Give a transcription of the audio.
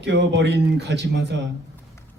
껴버린 가지마다.